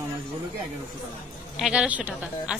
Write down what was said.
1100 টাকা। 1100 টাকা।